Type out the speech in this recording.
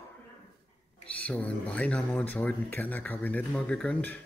So, ein Wein haben wir uns heute ein Kerner Kabinett mal gegönnt.